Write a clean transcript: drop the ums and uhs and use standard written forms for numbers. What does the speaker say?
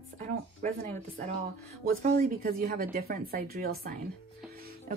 I don't resonate with this at all. Well, it's probably because you have a different sidereal sign.